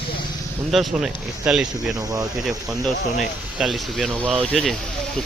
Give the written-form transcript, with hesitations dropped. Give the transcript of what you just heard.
1541 રૂપિયાનો ભાવ થયો છે. 1541 રૂપિયાનો ભાવ થયો છે.